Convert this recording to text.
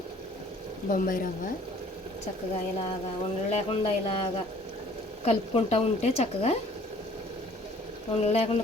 బొంబాయి రవ్వ చక్కగా ఇలాగా ఉండలేకుండా ఇలాగా కలుపుకుంటూ ఉంటే చక్కగా ఉండలేకుండా.